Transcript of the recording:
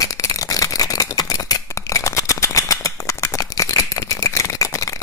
(no speech)